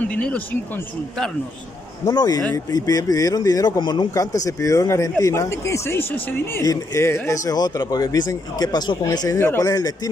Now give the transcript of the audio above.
Dinero sin consultarnos. No, y pidieron dinero como nunca antes se pidió en Argentina. Y aparte, ¿qué se hizo ese dinero? Y eso es otra, porque dicen, ¿qué pasó con ese dinero? Claro. ¿Cuál es el destino?